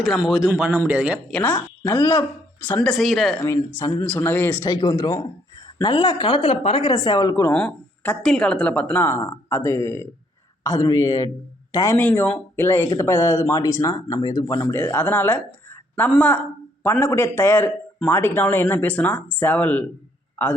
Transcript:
நம்ம எதுவும் பண்ண முடியாதுங்க. ஏன்னா நல்லா சண்டை செய்கிற, ஐ மீன் சண்டைன்னு சொன்னாவே ஸ்ட்ரைக் வந்துடும். நல்லா களத்தில் பறக்கிற சேவல் கூட கத்தில் களத்தில் பார்த்தோன்னா அது அதனுடைய டைமிங்கும் இல்லை எக்குத்தப்பாக ஏதாவது மாட்டிச்சுன்னா நம்ம எதுவும் பண்ண முடியாது. அதனால் நம்ம பண்ணக்கூடிய தயார் மாட்டிக்கிட்டாலும் என்ன பேசுனா சேவல். அது.